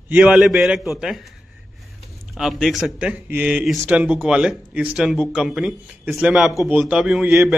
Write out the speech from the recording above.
ये वाले bare act होते हैं, आप देख सकते हैं, ये ईस्टर्न बुक वाले, eastern book company. इसलिए मैं आपको बोलता भी हूँ ये।